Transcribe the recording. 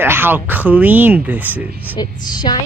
How clean this is. It's shiny.